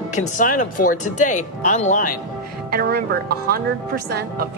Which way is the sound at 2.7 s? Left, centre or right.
Right.